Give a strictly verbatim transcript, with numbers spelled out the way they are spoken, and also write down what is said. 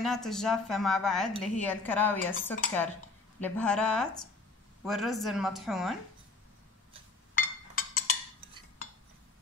الجافة مع بعض اللي هي الكراوية، السكر، البهارات والرز المطحون.